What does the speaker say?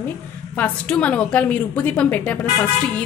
first మనం ఒకవేళ మీరు ఉప్పు దీపం పెట్టేటప్పుడు ఫస్ట్ ఈ